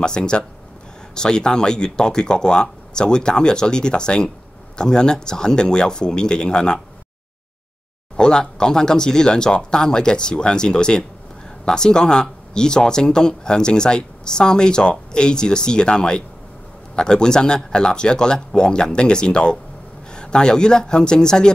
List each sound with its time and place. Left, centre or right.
0.0 s speech: centre
8.2 s speech: centre